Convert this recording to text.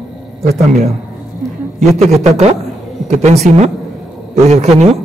Acá está, mira. Y este que está acá, que está encima, es el genio.